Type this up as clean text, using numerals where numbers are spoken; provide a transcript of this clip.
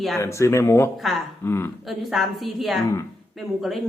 เอิ้นซื้อแม่หมู ค่ะ เอิ้นอยู่สามสี่เทีย แม่หมูก็เลย